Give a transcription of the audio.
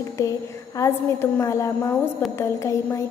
आज मी तुम्हाला माऊसबद्दल काही माहिती.